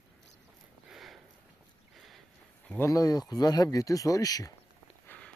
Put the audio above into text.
Vallahi kuzular hep gitti, zor işi.